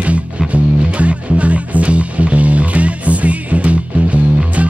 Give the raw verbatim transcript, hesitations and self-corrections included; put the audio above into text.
Black nights, I can't see.